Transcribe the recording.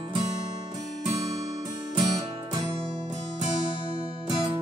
(no speech)